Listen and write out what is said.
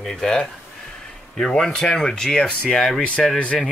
Need that. Your 110 with GFCI reset is in